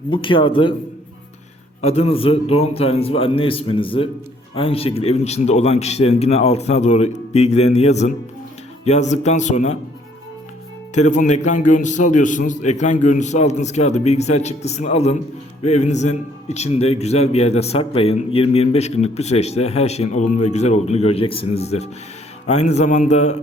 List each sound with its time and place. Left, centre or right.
0.1 s a man's voice: left
1.8 s a man's voice: left
10.9 s a man's voice: left